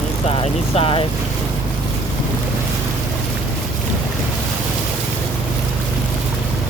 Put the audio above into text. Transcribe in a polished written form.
มีทราย มีทราย